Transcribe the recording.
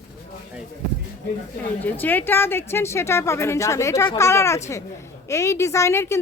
এই যে যেটা দেখছেন সেটাই পাবেন ইনশাল্লাহ। এটার কালার আছে এই ডিজাইনের। কিন্তু।